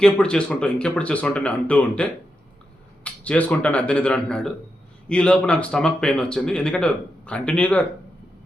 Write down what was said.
ఇంకెప్పుడు చేసుకుంటావు, ఇంకెప్పుడు చేసుకుంటాను అంటూ ఉంటే చేసుకుంటాను అద్దె నిద్ర అంటున్నాడు. ఈలోపు నాకు స్టమక్ పెయిన్ వచ్చింది. ఎందుకంటే కంటిన్యూగా.